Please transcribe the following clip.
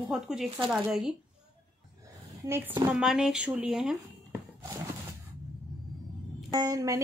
बहुत कुछ एक साथ आ जाएगी। नेक्स्ट मम्मा ने एक शू लिए हैं। मैंने।